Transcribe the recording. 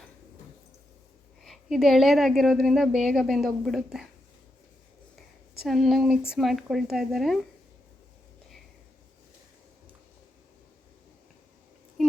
ಇದು ಎಳೆದಾಗಿರೋದ್ರಿಂದ ಬೇಗ ಬೆಂದೋಗ್ಬಿಡುತ್ತೆ. ಚೆನ್ನಾಗಿ ಮಿಕ್ಸ್ ಮಾಡ್ಕೊಳ್ತಾ ಇದ್ದಾರೆ.